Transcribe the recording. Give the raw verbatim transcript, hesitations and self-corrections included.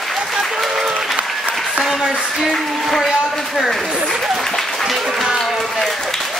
Some of our student choreographers. Take a bow up there.